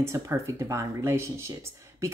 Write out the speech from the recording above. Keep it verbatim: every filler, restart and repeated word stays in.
Into perfect divine relationships.